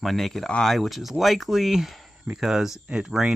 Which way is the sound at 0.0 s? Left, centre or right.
Centre.